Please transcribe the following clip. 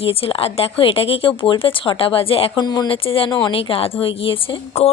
গিয়েছিল। আর দেখো, এটাকে কেউ বলবে 6টা বাজে? এখন মনে হচ্ছে যেন অনেক রাত হয়ে গিয়েছে।